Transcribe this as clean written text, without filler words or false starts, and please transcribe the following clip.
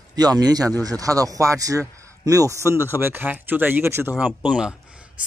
比较明显的就是它的花枝没有分的特别开，就在一个枝头上蹦了。